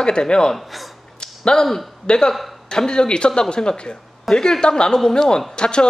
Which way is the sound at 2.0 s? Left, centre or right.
Left.